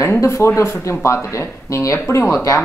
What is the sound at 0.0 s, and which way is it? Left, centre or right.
Speech, left.